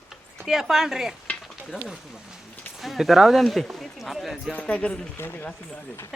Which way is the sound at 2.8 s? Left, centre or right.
Centre.